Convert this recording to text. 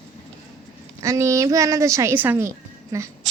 อันนี้เพื่อนน่าจะใช้อิซางินะ